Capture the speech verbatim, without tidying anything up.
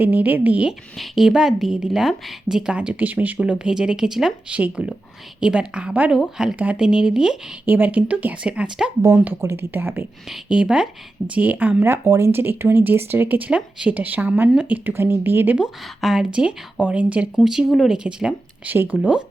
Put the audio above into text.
নেড়ে দিয়ে এবার দিয়ে দিলাম যে কাজু কিশমিশগুলো ভেজে রেখেছিলাম সেইগুলো। এবার আবারও হালকা হাতে নেড়ে দিয়ে এবার কিন্তু গ্যাসের আঁচটা বন্ধ করে দিতে হবে। এবার যে আমরা অরেঞ্জের একটুখানি জেস্ট রেখেছিলাম সেটা সামান্য একটুখানি দিয়ে দেবো, আর যে অরেঞ্জের কুচিগুলো রেখেছিলাম সেগুলো।